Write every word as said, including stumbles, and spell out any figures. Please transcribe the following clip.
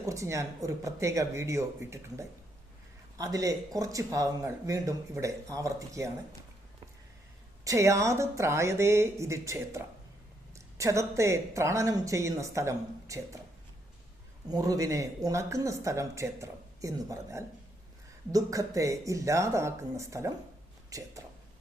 കുറിച്ച് ഞാൻ ഒരു പ്രത്യേക വീഡിയോ ഇട്ടിട്ടുണ്ട്. അതിലെ കുറച്ച് ഭാഗങ്ങൾ വീണ്ടും ഇവിടെ ആവർത്തിക്കുകയാണ്. ക്ഷയാത് ത്രായതേ ഇത് ക്ഷേത്രം. ക്ഷതത്തെ ത്രാണനം ചെയ്യുന്ന സ്ഥലം ക്ഷേത്രം. മുറിവിനെ ഉണക്കുന്ന സ്ഥലം ക്ഷേത്രം എന്ന് പറഞ്ഞാൽ ദുഃഖത്തെ ഇല്ലാതാക്കുന്ന സ്ഥലം ക്ഷേത്രം.